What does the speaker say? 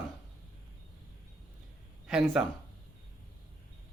Handsome.